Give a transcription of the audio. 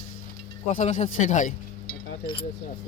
কষানো সেট হয়।